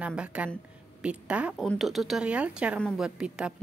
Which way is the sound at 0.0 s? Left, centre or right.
Centre.